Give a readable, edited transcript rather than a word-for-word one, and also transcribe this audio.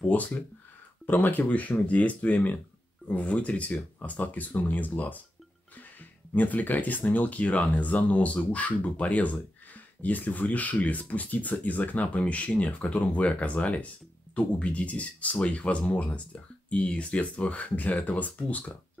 После промакивающими действиями вытрите остатки слюны из глаз. Не отвлекайтесь на мелкие раны, занозы, ушибы, порезы. Если вы решили спуститься из окна помещения, в котором вы оказались, то убедитесь в своих возможностях и средствах для этого спуска.